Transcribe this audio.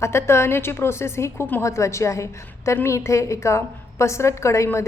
आता तळण्याची प्रोसेस ही खूप महत्त्वाची आहे. तर मी इथे एका पसरट कढईमध्ये.